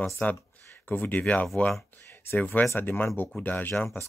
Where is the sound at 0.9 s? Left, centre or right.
Left.